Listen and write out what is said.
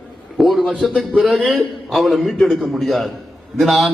ஒரு வருஷத்துக்கு பிறகு அவளை மீட்டெடுக்க முடியாது. இது நான்.